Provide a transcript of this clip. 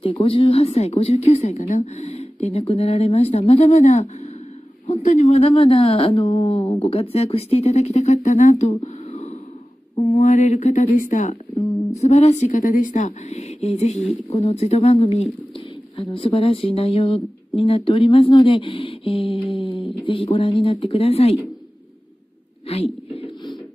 で、58歳、59歳かな。で、亡くなられました。まだまだ、本当にまだまだ、ご活躍していただきたかったなと思われる方でした。素晴らしい方でした。ぜひ、この追悼番組、素晴らしい内容になっておりますので、ぜひご覧になってください。はい。